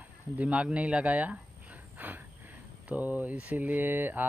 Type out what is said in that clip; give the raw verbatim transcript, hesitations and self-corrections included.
दिमाग नहीं लगाया, तो इसीलिए।